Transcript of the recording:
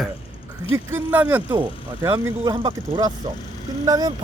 그게 끝나면 또 대한민국을 한 바퀴 돌았어. 끝나면.